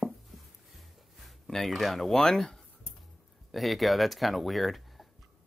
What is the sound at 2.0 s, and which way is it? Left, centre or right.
Speech, centre.